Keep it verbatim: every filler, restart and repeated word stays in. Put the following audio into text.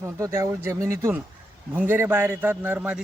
म्हणतो. त्यावेळी जमिनीतून भुंगेरे बाहेर येतात, नरमादी.